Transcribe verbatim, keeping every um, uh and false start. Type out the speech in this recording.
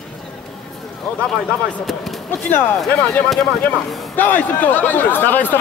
No dawaj, dawaj sobie. Podcinaj! Nie ma, nie ma, nie ma, nie ma. Dawaj szybko! Do góry. Wstawaj, wstawaj.